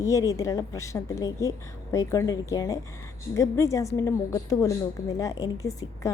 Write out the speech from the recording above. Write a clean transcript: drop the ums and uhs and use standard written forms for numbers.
രീതിയിലുള്ള പ്രശ്നത്തിലേക്ക് പോയിക്കൊണ്ടിരിക്കുകയാണ്. ഗബ്രി ജാസ്മിന്റെ മുഖത്ത് പോലും നോക്കുന്നില്ല. എനിക്ക് സിക്കാണ്.